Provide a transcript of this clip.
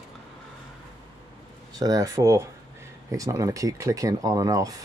So therefore it's not going to keep clicking on and off.